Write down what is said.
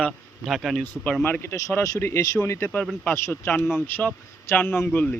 Dhaka new super মার্কেটে সরাসরি এসেও নিতে পারবেন, 504 নং শপ, 4 নং গল্লি।